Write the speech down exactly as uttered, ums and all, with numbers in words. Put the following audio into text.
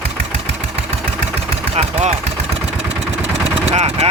อ่ะพอ อ่ะ